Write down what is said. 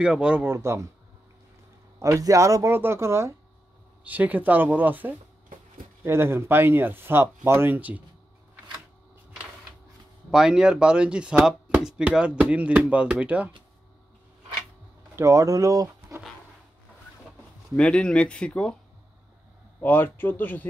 বড় বড় দাম। আর যদি আরও বড় দরকার হয় সেক্ষেত্রে আরও বড় আছে। এই দেখেন পাইওনিয়ার সাপ 12 ইঞ্চি, পাইওনিয়ার 12 ইঞ্চি sub speaker, দ্রিম দ্রিম বাজবে। এটা ওয়াট হলো made in Mexico, R 1400।